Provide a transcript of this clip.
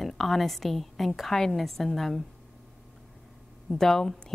And honesty and kindness in them. Though he